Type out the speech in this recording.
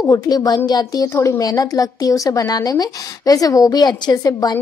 गुठली बन जाती है, थोड़ी मेहनत लगती है उसे बनाने में, वैसे वो भी अच्छे से बन।